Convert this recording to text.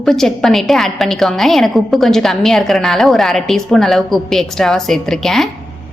உப்பு செக் பண்ணிவிட்டு ஆட் பண்ணிக்கோங்க. எனக்கு உப்பு கொஞ்சம் கம்மியாக இருக்கிறனால ஒரு அரை டீஸ்பூன் அளவுக்கு உப்பு எக்ஸ்ட்ராவாக சேர்த்துருக்கேன்.